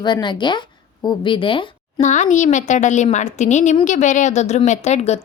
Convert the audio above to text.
ಇವನಾಗೆ ಉಬ್ಬಿದೆ. ನಾನು ಈ ಮೆಥಡಲ್ಲಿ ಮಾಡ್ತೀನಿ, ನಿಮಗೆ ಬೇರೆ ಯಾವುದಾದ್ರೂ ಮೆಥಡ್.